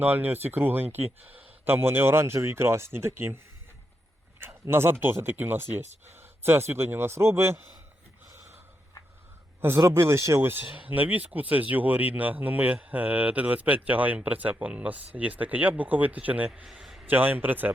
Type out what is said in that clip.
Ось ці кругленькі, там вони оранжеві і красні такі. Назад теж такі в нас є. Це освітлення у нас робить. Зробили ще ось навіску, це з його рідна. Ну, ми Т-25 тягаємо прицеп. У нас є таке яблуко виточене, тягаємо прицеп.